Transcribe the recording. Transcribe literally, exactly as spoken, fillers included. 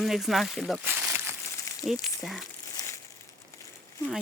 Знахідок. І це.